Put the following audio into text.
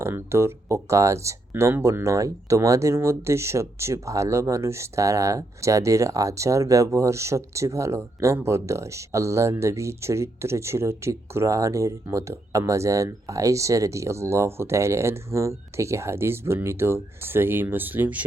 অন্তর ও কাজ। নম্বর 9, তোমাদের মধ্যে সবচেয়ে ভালো মানুষ তারা যাদের আচার ব্যবহার সবচেয়ে ভালো। নম্বর 10, আল্লাহর নবীর চরিত্র ছিল ঠিক কুরআনের মতো। আম্মাজান আয়েশা রাদিয়াল্লাহু তাআলা আনহু থেকে হাদিস বর্ণিত, সহিহ মুসলিম।